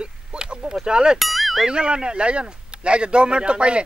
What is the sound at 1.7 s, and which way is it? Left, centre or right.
Speech, right.